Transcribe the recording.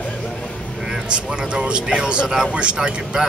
It's one of those deals that I wished I could back.